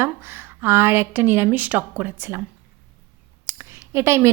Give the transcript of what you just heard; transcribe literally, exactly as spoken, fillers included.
আর একটা নিরামিষ টক করেছিলাম। এটাই।